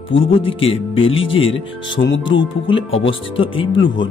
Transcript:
পূর্ব দিকে বেলিজের সমুদ্র উপকূলে অবস্থিত এই ব্লু হোল।